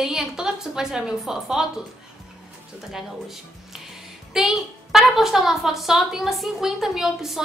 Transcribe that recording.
Toda pessoa que vai tirar minha foto, eu tô gaga hoje. Tem, para postar uma foto só, tem umas 50 mil opções.